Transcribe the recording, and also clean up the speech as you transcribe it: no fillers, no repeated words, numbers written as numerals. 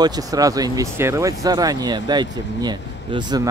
Хочет сразу инвестировать, заранее дайте мне знать.